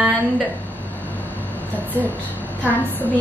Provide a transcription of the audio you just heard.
And that's it. Thanks for being.